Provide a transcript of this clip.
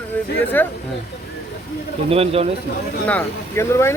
দিয়েছে। হ্যাঁ, কেন্দ্র বাহিনী যখন এসেছিল? না, কেন্দ্র বাহিনী।